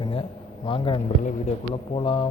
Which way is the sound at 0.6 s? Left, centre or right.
Left.